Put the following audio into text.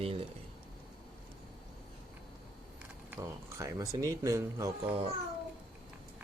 นี่เลย ก็ไขมาสักนิดนึงเราก็